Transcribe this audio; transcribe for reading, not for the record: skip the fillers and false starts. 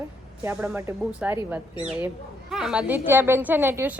જે આપણા માટે બહુ સારી વાત કહેવાય એમ. આમાં દિત્યાબેન છે ને ટ્યુશન.